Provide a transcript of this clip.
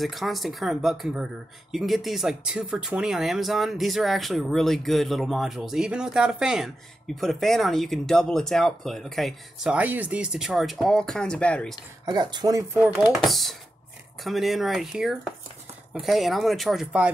A constant current buck converter. You can get these like 2 for 20 on Amazon. These are actually really good little modules, even without a fan. You put a fan on it, you can double its output. Okay, so I use these to charge all kinds of batteries. I got 24 volts coming in right here. Okay, and I'm going to charge a 5.